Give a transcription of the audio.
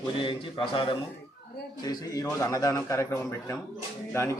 పూజ చేయించి ప్రసాదము చేసి ఈరోజు అన్నదానం కార్యక్రమం పెట్టినాము. దానికి.